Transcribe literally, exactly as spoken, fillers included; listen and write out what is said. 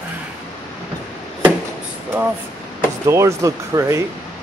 Stuff. These doors look great.